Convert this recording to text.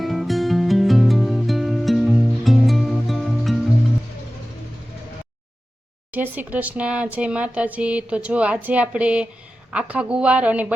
જય શ્રી કૃષ્ણ, જય માતાજી. તો જો આજે આપણે આખા ગુવાર અને